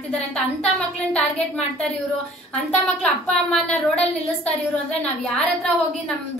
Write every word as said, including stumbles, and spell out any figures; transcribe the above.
ಅಂತ ಅಂತ ಮಕ್ಳನ್ನ ಟಾರ್ಗೆಟ್ ಮಾಡ್ತಾರೆ ಇವರು, ಅಂತ ಮಕ್ಳು ಅಪ್ಪ ಅಮ್ಮನ ರೋಡಲ್ಲಿ ನಿಲ್ಲಿಸ್ತಾರೆ ಇವರು. ಅಂದ್ರೆ ನಾವ್ ಯಾರ ಹತ್ರ ಹೋಗಿ ನಮ್ದು.